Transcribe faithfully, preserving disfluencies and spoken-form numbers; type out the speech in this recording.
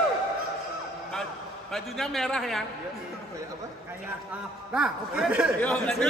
Bajunya merah ya. Kayak apa? Kayak ah. Nah, oke. Yuk, lanjut.